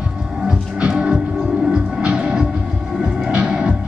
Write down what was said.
(no speech)